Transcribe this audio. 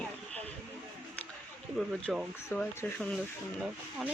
কি বলবো, জগসও আছে সুন্দর সুন্দর অনেক।